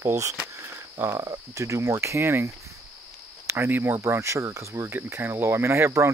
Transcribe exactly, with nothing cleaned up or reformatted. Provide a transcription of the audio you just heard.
Apples uh, to do more canning, I need more brown sugar because we were getting kind of low. I mean, I have brown